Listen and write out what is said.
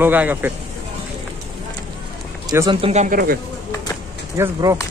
लोग आएगा फिर। यशवंत तुम काम करोगे? Yes bro.